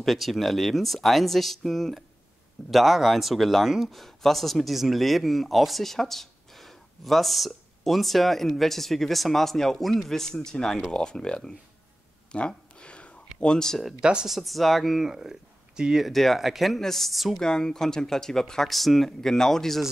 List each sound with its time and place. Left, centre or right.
0.0 s speech: centre
12.3 s a sound: centre
13.4 s speech: centre
14.0 s speech: centre
14.3 s speech: centre
16.1 s speech: centre